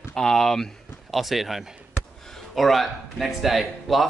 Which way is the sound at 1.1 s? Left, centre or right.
Centre.